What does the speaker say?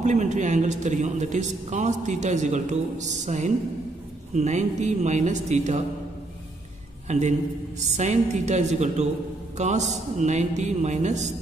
Complementary angles தெரியும். That is cos theta is equal to sin 90 minus theta and then sin theta is equal to cos 90 minus.